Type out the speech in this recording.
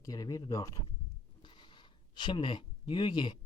Kere 1 4. Şimdi diyor ki